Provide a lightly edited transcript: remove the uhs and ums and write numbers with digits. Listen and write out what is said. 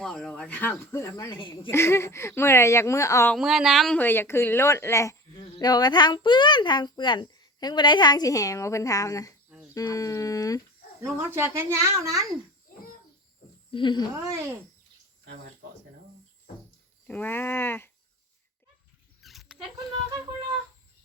ว่าเราว่าทางเพื่อนมันแหง เมื่อไหร่อยากเมื่อออกเมื่อน้ำเพื่ออยากขึ้นรถแหละ เราก็ทางเปื้อนทางเปื้อนถึงไปได้ทางสิแหงว่าเพิ่นถามนะ เออ อืม ลุงเขาเสือแขนยาวนั้นเฮ้ย เอามาเกาะใช่เนาะ ถึงว่า กันคนรอกันคนรอ